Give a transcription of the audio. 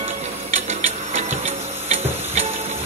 (no speech)